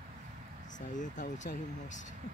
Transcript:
Saya tahu cara Morse.